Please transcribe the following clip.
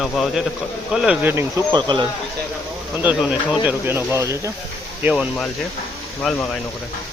ભાવ છે. Colour grading, super colour, 1576 રૂપિયાનો ભાવ છે. A1 માલ છે, માલમાં કાંઈ ન કરે.